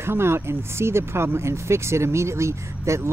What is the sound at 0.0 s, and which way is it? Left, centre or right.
Speech, right.